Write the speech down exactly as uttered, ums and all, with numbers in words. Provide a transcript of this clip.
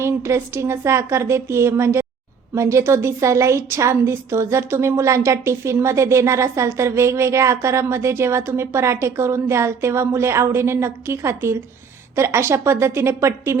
Interesting असा आकार देते, म्हणजे म्हणजे तो दिसायलाही छान दिसतो. जर तुम्ही मुलांच्या टिफिनमध्ये देणार असाल तर वेगवेगळ्या आकारामध्ये जेव्हा तुम्ही पराठे करून द्याल तेव्हा मुले आवडीने नक्की खातील. तर अशा पद्धतीने पट्टी.